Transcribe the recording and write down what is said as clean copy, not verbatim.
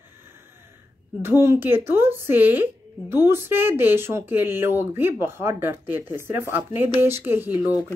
धूमकेतु से दूसरे देशों के लोग भी बहुत डरते थे, सिर्फ अपने देश के ही लोग।